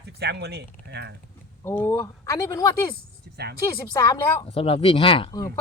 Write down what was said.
13 งวดนี้ โอ้ อันนี้เป็นงวดที่ 13 ที่ 13 แล้ว สำหรับวิ่งห้า เออ